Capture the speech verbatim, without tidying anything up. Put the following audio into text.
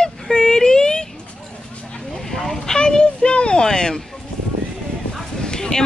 Pretty. How you doing? And